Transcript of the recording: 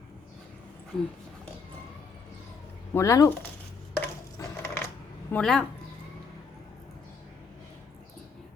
หมดแล้วลูก หมดแล้ว